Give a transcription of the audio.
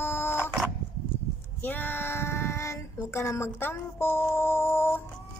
Yan. Huwag ka na magtampo.